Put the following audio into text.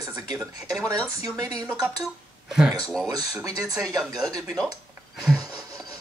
Is a given. Anyone else you maybe look up to? I guess Lois. We did say younger, did we not?